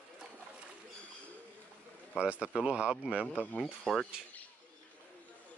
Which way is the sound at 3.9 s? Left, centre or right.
Centre.